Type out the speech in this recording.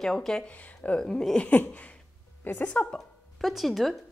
Ok, mais c'est sympa. Petit 2,